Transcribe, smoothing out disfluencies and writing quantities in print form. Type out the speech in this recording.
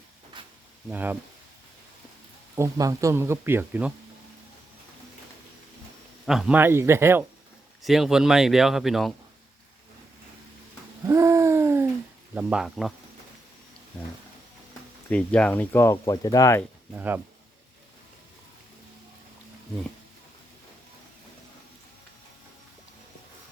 นะครับ โอ้บางต้นมันก็เปียกอยู่เนาะ อ่ะมาอีกแล้ว เสียงฝนมาอีกแล้วครับพี่น้อง เฮ้ยลำบากเนาะ นะ กรีดยางนี่ก็กว่าจะได้นะครับ นี่